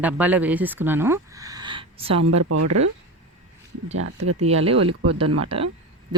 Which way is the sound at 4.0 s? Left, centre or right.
Right.